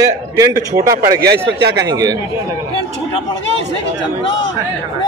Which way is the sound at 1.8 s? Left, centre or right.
Centre.